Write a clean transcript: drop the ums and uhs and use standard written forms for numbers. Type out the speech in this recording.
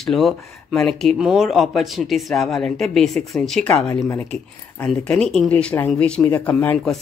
లో మనకి more opportunities రావాలంటే బేసిక్స్ నుంచి కావాలి మనకి. అందుకని ఇంగ్లీష్ లాంగ్వేజ్ మీద కమాండ్ కోసం.